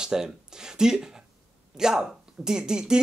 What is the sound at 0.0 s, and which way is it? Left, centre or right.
Speech, centre.